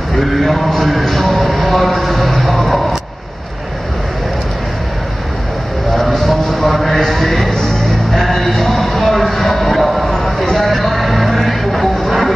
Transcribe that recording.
Moving on to top closed top rock. Sponsored by Rare Spares, and the top closed top rock is a 4.